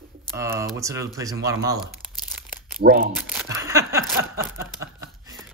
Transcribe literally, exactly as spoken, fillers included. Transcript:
Uh, what's another place in Guatemala? Wrong.